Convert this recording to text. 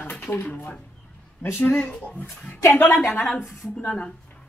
Na toino wana. Mais chérie. Kende olambela nga nanu fufu kuna nanu.